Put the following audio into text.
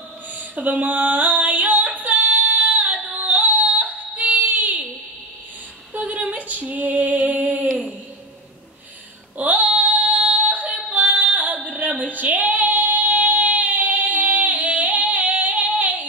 В моем саду, ох ты, погромчей, ох, погромчей.